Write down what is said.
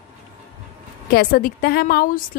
कैसा दिखता है माउस?